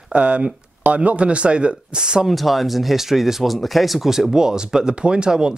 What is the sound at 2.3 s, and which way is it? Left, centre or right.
Speech, centre.